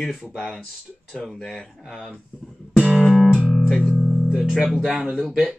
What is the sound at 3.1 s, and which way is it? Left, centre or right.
Music, centre.